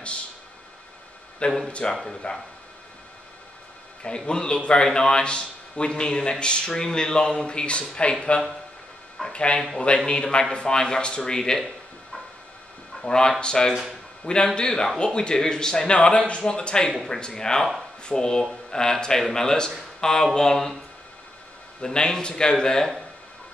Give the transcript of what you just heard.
They wouldn't be too happy with that. Okay, it wouldn't look very nice. We'd need an extremely long piece of paper, okay, or they'd need a magnifying glass to read it. All right, so we don't do that. What we do is we say, no, I don't just want the table printing out for Taylor Mellors. I want the name to go there.